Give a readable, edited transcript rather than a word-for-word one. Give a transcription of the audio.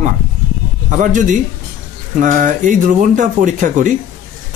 আবার যদি এই দ্রবণটা পরীক্ষা করি।